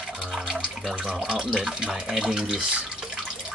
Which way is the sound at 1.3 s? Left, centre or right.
Centre.